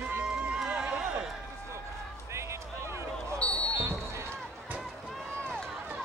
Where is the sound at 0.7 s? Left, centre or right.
Centre.